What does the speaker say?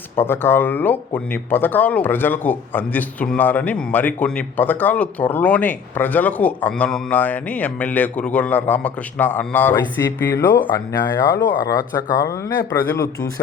పథకాల్లో కొన్ని పథకాలు ప్రజలకు అందిస్తున్నారని, మరికొన్ని పథకాలు త్వరలోనే ప్రజలకు అందనున్నాయని ఎమ్మెల్యే కురుగొండ్ల రామకృష్ణ అన్నారు. వైసీపీలో అన్యాయాలు, అరాచకాలనే ప్రజలు చూశారు.